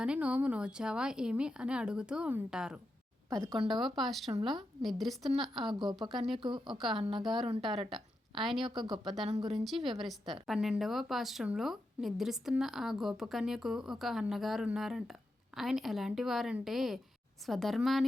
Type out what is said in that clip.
నోము నోచావా ఏమి అని అడుగుతూ ఉంటారు. 11వ పాశ్రంలో నిద్రిస్తున్న ఆ గోపకన్యకు ఒక అన్నగారు ఉంటారట. ఆయన యొక్క గొప్పతనం గురించి వివరిస్తారు. 12వ పాశ్రంలో నిద్రిస్తున్న ఆ గోపకన్యకు ఒక అన్నగారు ఉన్నారంట. ఆయన ఎలాంటి వారంటే స్వధర్మానికి.